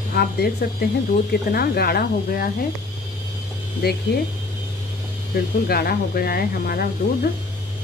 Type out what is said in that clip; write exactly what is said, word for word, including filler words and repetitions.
आप देख सकते हैं दूध कितना गाढ़ा हो गया है। देखिए बिल्कुल गाढ़ा हो गया है हमारा दूध।